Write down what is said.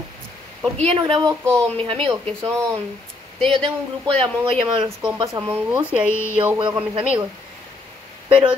Porque ya no grabo con mis amigos, que son... Yo tengo un grupo de Among Us llamado Los Compas Among Us y ahí yo juego con mis amigos. Pero